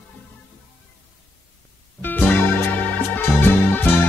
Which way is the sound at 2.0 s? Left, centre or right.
Left.